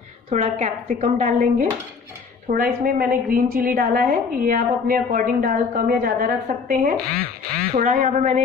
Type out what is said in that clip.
थोड़ा कैप्सिकम डाल लेंगे। थोड़ा इसमें मैंने ग्रीन चिली डाला है, ये आप अपने अकॉर्डिंग डाल कम या ज़्यादा रख सकते हैं। थोड़ा यहाँ पे मैंने